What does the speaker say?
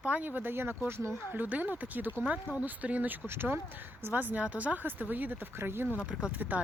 Пані видає на кожну людину такий документ на одну сторіночку, що з вас знято захист, і ви їдете в країну, наприклад, в Італію.